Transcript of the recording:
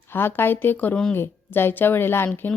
हा काय ते करून घे. जायच्या वेळेला आणखीन.